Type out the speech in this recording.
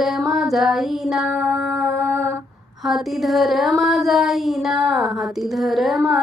मा जाईना, हाती धर मा जाईना, हाती धर.